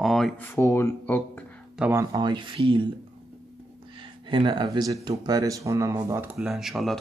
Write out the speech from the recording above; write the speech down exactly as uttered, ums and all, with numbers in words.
I fall، oak، طبعا I feel. هنا a visit to Paris. وقلنا الموضوعات كلها إن شاء الله.